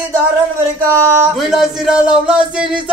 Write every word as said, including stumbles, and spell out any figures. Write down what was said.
धारण बर का. दुईला शिरा लावला सेनी.